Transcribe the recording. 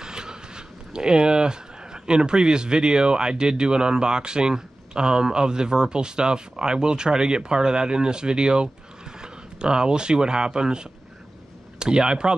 In a previous video, I did do an unboxing of the Virpil stuff. I will try to get part of that in this video. We'll see what happens. Yeah, I probably